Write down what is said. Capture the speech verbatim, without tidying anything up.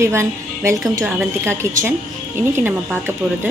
Everyone, welcome to Avantika Kitchen. இன்றைக்கி நம்ம பார்க்க போகிறது